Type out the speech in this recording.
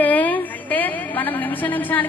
అంటే మనం నిమిష నిమిషానికి.